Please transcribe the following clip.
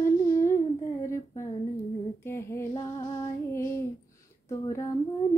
दर्पण कहलाए, तोरा मन।